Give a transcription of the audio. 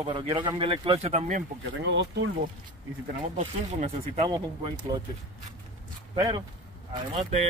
Pero quiero cambiar el cloche también porque tengo dos turbos y si tenemos dos turbos necesitamos un buen cloche. Pero además de